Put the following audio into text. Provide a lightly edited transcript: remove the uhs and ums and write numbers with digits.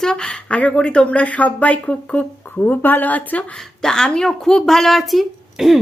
আশা করি তোমরা সবাই খুব খুব খুব ভালো আছো। তো আমিও খুব ভালো আছি।